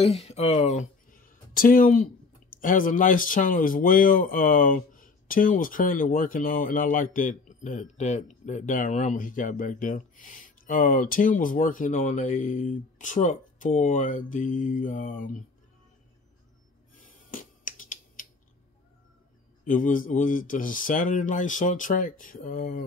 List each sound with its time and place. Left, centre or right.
0.0 s speech: left
17.3 s finger snapping: left
19.6 s speech: left